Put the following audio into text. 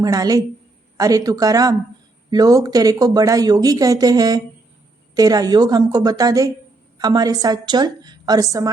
म्हणाले, "अरे तुकाराम, लोग तेरे को बड़ा योगी कहते हैं. तेरा योग हमको बता दे. हमारे साथ चल और.